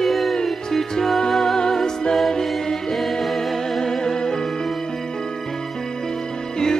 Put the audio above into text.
You to just let it end. You